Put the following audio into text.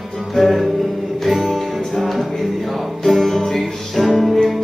เป็นหนึ่งคำถาม in the off ที่ฉันยัง